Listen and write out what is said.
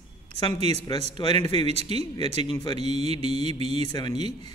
Some key is pressed. To identify which key, we are checking for EE, DE, BE, 7E.